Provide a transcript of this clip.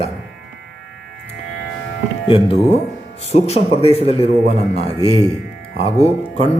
ಎಂದು ಸೂಕ್ಷ್ಮ ಪ್ರದೇಶದಲ್ಲಿರುವವನನ್ನಾಗಿ ಹಾಗೂ ಕಣ್ಣು.